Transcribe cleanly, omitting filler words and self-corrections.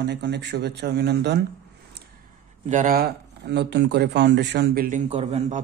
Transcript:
অনেক অনেক শুভেচ্ছা অভিনন্দন। যারা নতুন করে ফাউন্ডেশন বিল্ডিং করবেন।